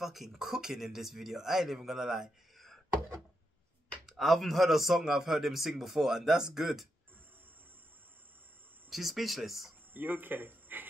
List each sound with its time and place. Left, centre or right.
0.0 s speech: centre
4.0 s a man's voice: centre
8.9 s a man's voice: centre
9.9 s speech: right